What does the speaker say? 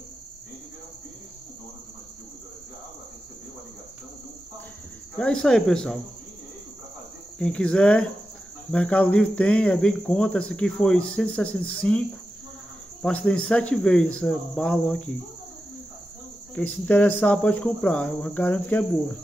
E é isso aí, pessoal. Quem quiser, Mercado Livre tem, é bem em conta. Essa aqui foi 165. Parcelei em 7 vezes essa barra aqui. Quem se interessar pode comprar, eu garanto que é boa.